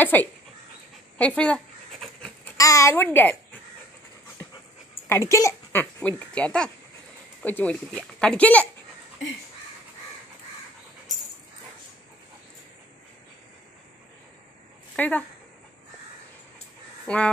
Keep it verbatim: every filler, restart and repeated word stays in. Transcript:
Hi-fi hi-fi. ആ, good girl. കടിക്കല്ലേ? ആ, മിടുക്കിയാട്ടാ, കൊച്ചു മിടുക്കിയാ. കടിക്കല്ലേ? കൈതാ. ആ.